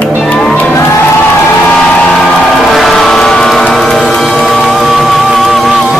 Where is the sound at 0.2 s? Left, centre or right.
Centre.